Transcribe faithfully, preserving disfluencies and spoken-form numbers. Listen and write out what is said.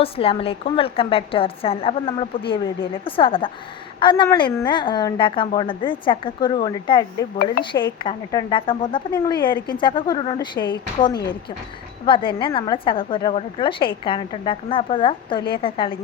അസ്സലാമു അലൈക്കും, welcome back to our channel. അപ്പം നമ്മൾ പുതിയ വീഡിയോയിലേക്ക് സ്വാഗതം. അത് നമ്മൾ ഇന്ന് ഉണ്ടാക്കാൻ പോകുന്നത് ചക്കക്കുരു കൊണ്ടിട്ട് അടിപൊളി ഒരു ഷേക്കാണ് കേട്ടോ ഉണ്ടാക്കാൻ പോകുന്നത്. അപ്പോൾ നിങ്ങൾ വിചാരിക്കും ചക്കക്കുരു കൊണ്ട് ഷേക്കോന്ന് വിചാരിക്കും. അപ്പോൾ അത് തന്നെ നമ്മൾ ചക്കക്കുരു കൊണ്ടിട്ടുള്ള ഷേക്കാണ് കേട്ടോ ഉണ്ടാക്കുന്നത്. അപ്പോൾ അതാ തൊലിയൊക്കെ കളഞ്ഞ്.